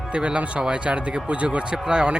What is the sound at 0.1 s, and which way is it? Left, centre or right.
A man's voice, right.